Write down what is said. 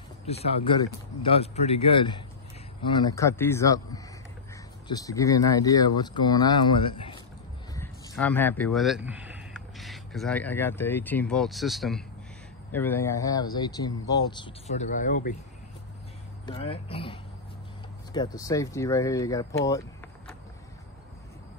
Just how good it does, pretty good. I'm gonna cut these up just to give you an idea of what's going on with it. I'm happy with it because I got the 18 volt system. Everything I have is 18 volts for the Ryobi. All right, it's got the safety right here. You gotta pull it.